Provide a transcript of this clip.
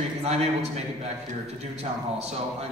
And I'm able to make it back here to do town hall. So I'm